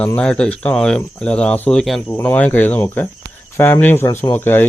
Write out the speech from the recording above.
നന്നായിട്ട് ഇഷ്ടമാവുകയും അല്ലാതെ ആസ്വദിക്കാൻ പൂർണ്ണമായും കഴിയുന്നതുമൊക്കെ ഫാമിലിയും ഫ്രണ്ട്സും ഒക്കെ ആയി.